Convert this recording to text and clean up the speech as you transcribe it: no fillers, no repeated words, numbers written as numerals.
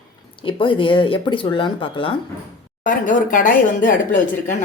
இப்போ இது எப்படி சுடலான்னு பார்க்கலாம். பாருங்கள், ஒரு கடாய் வந்து அடுப்பில் வச்சுருக்கேன்.